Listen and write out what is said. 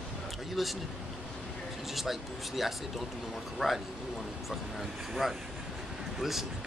Are you listening? So just like Bruce Lee, I said, don't do no more karate. You want to fucking around with karate. Listen.